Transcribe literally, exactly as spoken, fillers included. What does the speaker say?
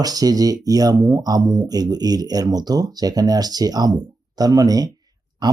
আসছে যে ইয়ামু, আমু এর এর মতো, সেখানে আসছে আমু, তার মানে।